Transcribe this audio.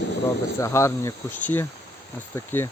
Робиться гарні кущі, ось такі.